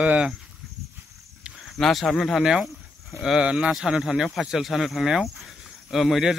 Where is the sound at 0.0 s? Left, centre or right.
Right.